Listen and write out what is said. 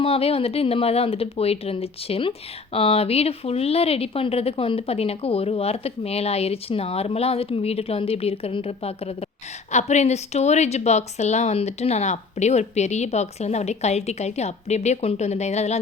வந்துட்டு இந்த மாதிரி தான் வந்துட்டு போயிட்டு இருந்துச்சு. வீடு ஃபுல்லாக ரெடி பண்ணுறதுக்கு வந்து பார்த்திங்கனாக்கா ஒரு வாரத்துக்கு மேலே ஆயிடுச்சு. நார்மலாக வந்துட்டு வீடுக்குள்ள வந்து இப்படி இருக்கிறன்ற பார்க்குறது. அப்புறம் இந்த ஸ்டோரேஜ் பாக்ஸ் எல்லாம் வந்துட்டு நான் அப்படியே ஒரு பெரிய பாக்ஸில் வந்து அப்படியே கழட்டி கழட்டி அப்படி அப்படியே கொண்டு வந்துட்டேன். அதெல்லாம்.